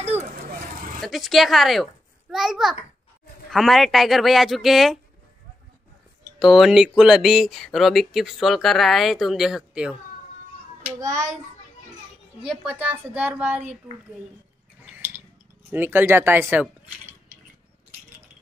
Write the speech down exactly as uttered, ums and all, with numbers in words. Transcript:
सतीश क्या खा रहे हो? हमारे टाइगर भाई आ चुके हैं। तो निकुल अभी Rubik cube solve कर रहा है, तुम देख सकते हो। तो गाइस ये पचास हजार बार ये टूट गई, निकल जाता है सब।